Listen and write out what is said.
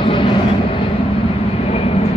(no speech)